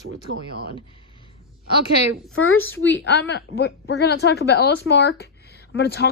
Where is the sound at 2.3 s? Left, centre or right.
Left.